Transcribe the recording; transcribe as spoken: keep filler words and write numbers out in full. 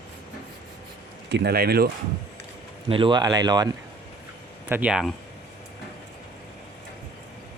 กลิ่นอะไรไม่รู้ ไม่รู้ว่าอะไรร้อน สักอย่าง